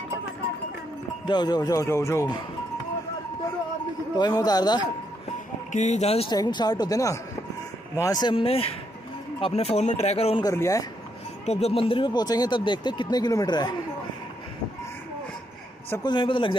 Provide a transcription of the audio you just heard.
जाओ जाओ जाओ जाओ जाओ। तो भाई मैं बता रहा था कि जहाँ से ट्रैकिंग स्टार्ट होते ना, वहाँ से हमने अपने फ़ोन में ट्रैकर ऑन कर लिया है। तो अब जब मंदिर में पहुँचेंगे तब देखते हैं कितने किलोमीटर है, सब कुछ वहीं पता लग जाएगा।